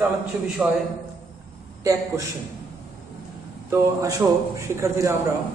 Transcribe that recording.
আলোচ্য বিষয় tag question. তো আসো শিক্ষার্থীরা, আমরা